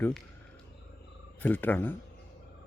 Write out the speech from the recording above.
ഒരു ഫിൽറ്ററാണ്.